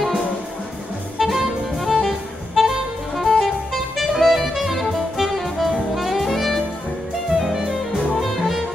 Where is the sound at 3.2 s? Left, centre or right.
Centre.